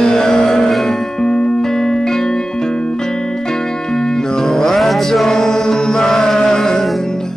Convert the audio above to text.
No, I don't mind.